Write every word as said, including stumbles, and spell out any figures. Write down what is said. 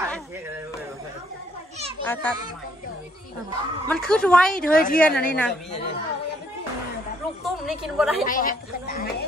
เอาตัด มันคือไว้เธอเทียนอันนี้นะ ลูกตุ้มนี่กินบ่ได้